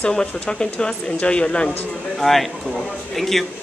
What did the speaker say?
So much for talking to us. Enjoy your lunch. All right, cool. Thank you.